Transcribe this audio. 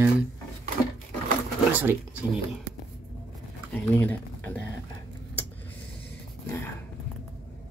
Oh, sorry, sini nih. Nah, ini ada. Nah.